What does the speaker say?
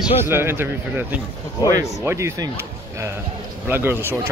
This is an interview for the thing. Why do you think black girls are so attractive?